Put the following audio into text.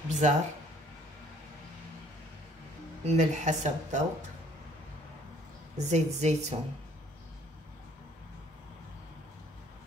بزار، الملح حسب الذوق، زيت الزيتون.